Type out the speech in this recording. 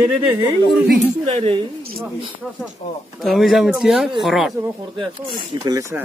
আমি যাম এতিয়া ঘৰত।